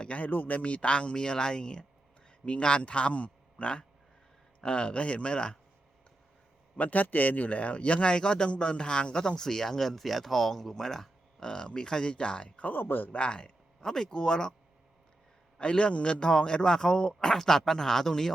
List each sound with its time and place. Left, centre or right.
0.2 s a man's voice: left
6.7 s a man's voice: left; by 11.4 s centre
11.4 s a man's voice: left
12.5 s speech: left
12.7 s speech: left
13.1 s a man's voice: left
13.8 s speech: centre
15.5 s a man's voice: left; by 18.3 s centre